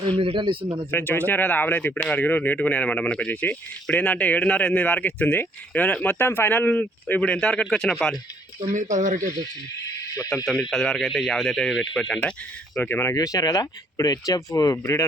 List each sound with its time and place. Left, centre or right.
0.1 s speech: right
0.9 s speech: left; by 8.2 s centre
9.2 s speech: right
10.2 s speech: centre
12.8 s speech: left
13.1 s speech: left